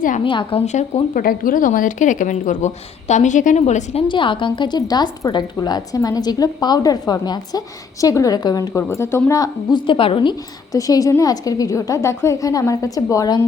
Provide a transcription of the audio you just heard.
যে আমি আকাঙ্ক্ষার কোন প্রোডাক্টগুলো তোমাদেরকে রেকমেন্ড করব। তো আমি সেখানে বলেছিলাম যে আকাঙ্ক্ষার যে ডাস্ট প্রোডাক্টগুলো আছে, মানে যেগুলো পাউডার ফর্মে আছে, সেগুলো রেকমেন্ড করব। তো তোমরা বুঝতে পারোনি, তো সেই জন্য আজকের ভিডিওটা দেখো। এখানে আমার কাছে।